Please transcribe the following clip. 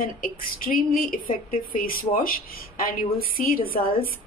An extremely effective face wash, and you will see results.